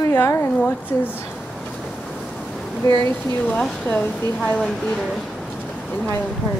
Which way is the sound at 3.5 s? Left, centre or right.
Centre.